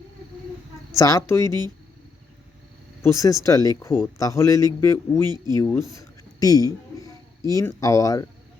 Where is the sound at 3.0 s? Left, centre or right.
Centre.